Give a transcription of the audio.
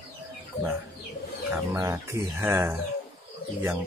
Nah, karena GH yang